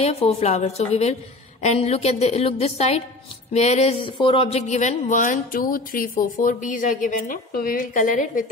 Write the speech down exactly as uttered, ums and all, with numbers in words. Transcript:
Four flowers. So we will, and look at the look this side. Where is four object given? One, two, three, four. Four bees are given. No? So we will color it with.